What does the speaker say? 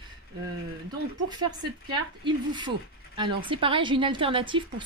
Donc pour faire cette carte, il vous faut. Alors c'est pareil, j'ai une alternative pour